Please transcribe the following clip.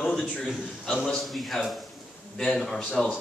Know the truth unless we have been ourselves.